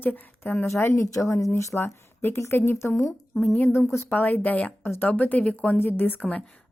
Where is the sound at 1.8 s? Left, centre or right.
Left.